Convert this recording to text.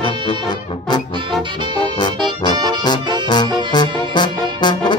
(no speech)